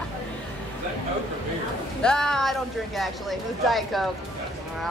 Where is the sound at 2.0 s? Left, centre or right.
Centre.